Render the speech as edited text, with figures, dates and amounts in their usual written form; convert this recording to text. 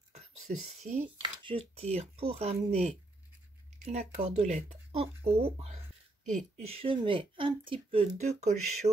Comme ceci, je tire pour amener la cordelette en haut et je mets un petit peu de colle chaud.